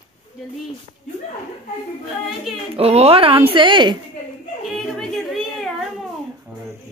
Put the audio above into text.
जल्दी। ओहो आराम से। केक पे गिर रही है यार मोम।